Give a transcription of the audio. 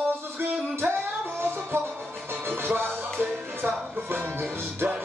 Horses couldn't tear us apart. Try to take a tiger from his daddy.